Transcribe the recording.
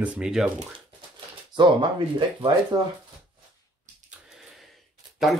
Mediabook. So, machen wir direkt weiter. Dann